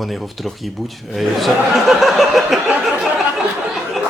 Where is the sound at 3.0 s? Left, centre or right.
Centre.